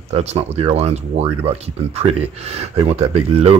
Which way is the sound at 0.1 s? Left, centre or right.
Right.